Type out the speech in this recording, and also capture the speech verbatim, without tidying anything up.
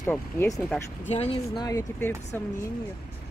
Что, есть, Наташа? Я не знаю, я теперь в сомнениях.